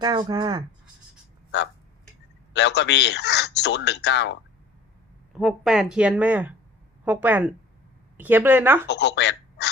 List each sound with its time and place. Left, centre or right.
0.0 s speech: centre
2.5 s a man's voice: left
5.3 s speech: centre
8.9 s speech: left